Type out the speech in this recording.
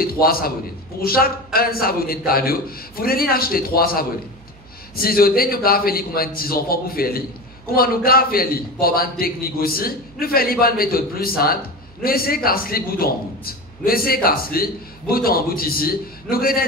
Trois savonnettes. Pour chaque un savonnette cadeau, vous devez acheter trois savonnettes. Si vous avez nous faire comme un petit enfant pour faire li, comment nous faire li? Pour une technique aussi, nous faisons une méthode plus simple, nous essayons de casser bout en bout. Nous essayons de casser bout en bout ici, nous créons.